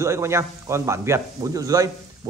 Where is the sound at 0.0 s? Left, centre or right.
Centre.